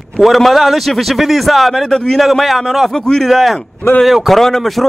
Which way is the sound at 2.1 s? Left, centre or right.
Centre.